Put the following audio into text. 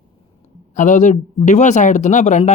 அதாவது டிவோர்ஸ் ஆகிடுதுன்னா இப்போ ரெண்டாம்.